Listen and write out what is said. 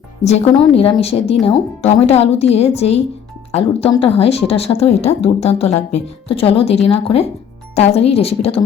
যে কোনো নিরামিষের দিনেও টমেটো আলু দিয়ে যেই আলুর দমটা হয় সেটার সাথেও এটা দুর্দান্ত লাগবে। তো চলো দেরি না করে তাড়াতাড়ি রেসিপিটা।